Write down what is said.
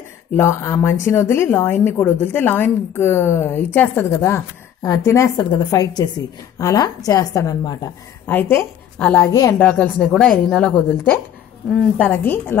ఆ మనిషిని వదిలి లాయన్ని కూడా వదిలితే లాయన్ ఇచ్చేస్తుంది కదా, తినేస్తుంది కదా ఫైట్ చేసి, అలా చేస్తాడనమాట. అయితే అలాగే ఎండ్రాకల్స్ని కూడా ఎరీనాలోకి వదిలితే తనకి.